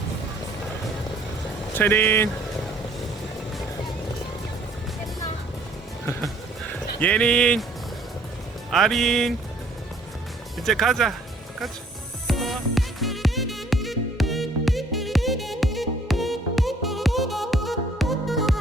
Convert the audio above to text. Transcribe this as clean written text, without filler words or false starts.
채린, 예린, 아린, 이제 가자, 가자.